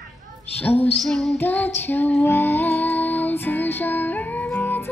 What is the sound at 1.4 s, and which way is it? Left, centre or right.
Female singing, left.